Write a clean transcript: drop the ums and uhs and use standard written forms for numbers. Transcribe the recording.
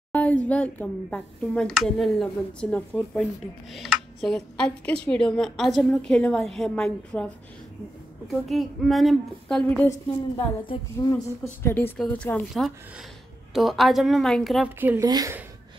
Guys, welcome back to my channel Laman Sinha 4.2। So आज के इस वीडियो में आज हम लोग खेलने वाले हैं माइनक्राफ्ट, क्योंकि मैंने कल वीडियो इसलिए नहीं डाला था क्योंकि मुझे कुछ स्टडीज़ का कुछ काम था। तो आज हम लोग माइनक्राफ्ट खेल रहे हैं।